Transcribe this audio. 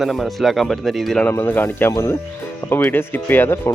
തന്നെ മനസ്സിലാക്കാൻ പറ്റുന്ന രീതിയിലാണ് നമ്മളൊന്ന് കാണിക്കാൻ പോകുന്നത്. അപ്പോൾ വീഡിയോ സ്കിപ്പ് ചെയ്യാതെ.